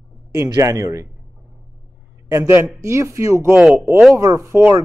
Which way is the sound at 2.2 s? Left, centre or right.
Right.